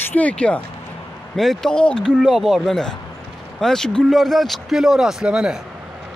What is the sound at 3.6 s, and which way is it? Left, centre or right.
Speech, centre.